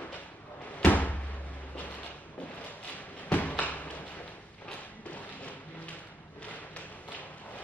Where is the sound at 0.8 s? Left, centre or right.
Left.